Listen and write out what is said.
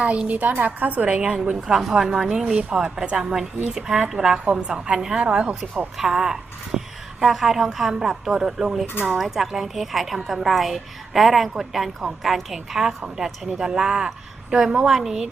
ยินดีต้อนรับเข้าสู่รายงานบุญครองพร Morning Report ประจำวันที่ 25 ตุลาคม 2566 ค่ะ ราคาทองคำปรับตัวลดลงเล็กน้อยจากแรงเทขายทำกำไร และแรงกดดันของการแข็งค่าของดัชนีดอลลาร์ โดยเมื่อวานนี้